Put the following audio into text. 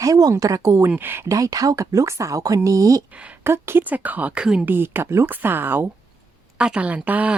ให้วงตระกูลได้เท่ากับลูกสาวคนนี้ ก็คิดจะขอคืนดีกับลูกสาว อาตาลันตา